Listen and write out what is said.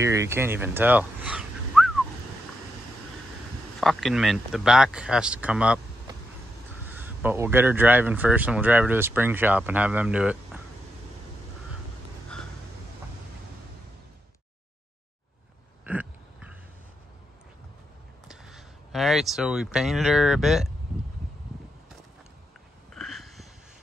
Here, you can't even tell. Fucking mint. The back has to come up, but we'll get her driving first and we'll drive her to the spring shop and have them do it. All right, so we painted her a bit.